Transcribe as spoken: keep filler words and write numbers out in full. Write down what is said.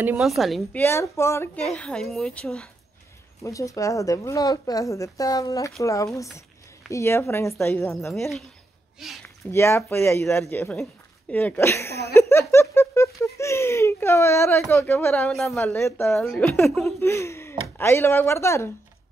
Venimos a limpiar porque hay muchos, muchos pedazos de bloc, pedazos de tabla, clavos. Y Jeffrey está ayudando, miren. Ya puede ayudar Jeffrey. Miren cómo, cómo agarra como que fuera una maleta o algo. Ahí lo va a guardar.